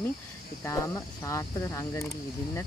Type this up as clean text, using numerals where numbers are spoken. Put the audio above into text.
ඉතාම සාර්ථක රංගනයක යෙදෙන්නට.